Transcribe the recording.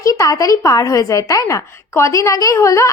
কি তাড়াতাড়ি পার হয়ে যায়, তাই না? কদিন আগেই হলো।